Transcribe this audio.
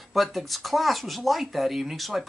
But the class was light that evening, so I